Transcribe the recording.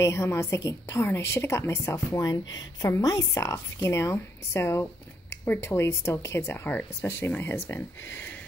Home, I was thinking, darn, I should have got myself one for myself, you know? So we're totally still kids at heart, especially my husband.